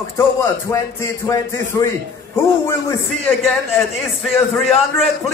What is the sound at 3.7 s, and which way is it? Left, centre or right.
A man's voice, centre.